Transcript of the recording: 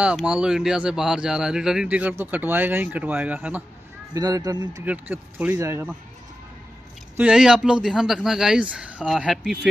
मान लो इंडिया से बाहर जा रहा है, रिटर्निंग टिकट तो कटवाएगा ही कटवाएगा, है ना, बिना रिटर्निंग टिकट के थोड़ी जाएगा ना। तो यही आप लोग ध्यान रखना गाइज। हैप्पी।